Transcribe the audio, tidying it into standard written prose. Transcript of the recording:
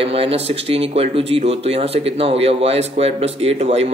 Minus 16 equal to 0। तो यहाँ से कितना हो गया y square plus 8y।